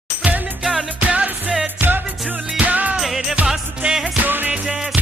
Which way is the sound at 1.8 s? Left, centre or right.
Right.